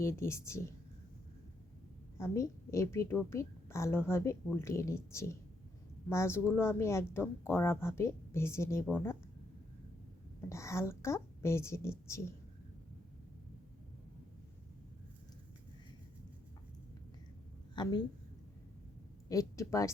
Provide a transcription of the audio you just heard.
দিচ্ছি। আমি এপিট ওপিট ভালোভাবে উল্টিয়ে নিচ্ছি। মাছগুলো আমি একদম কড়াভাবে ভেজে নেব না, মানে হালকা ভেজে নিচ্ছি। আমি 80%